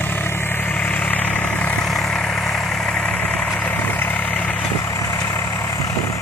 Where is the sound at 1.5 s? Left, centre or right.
Left.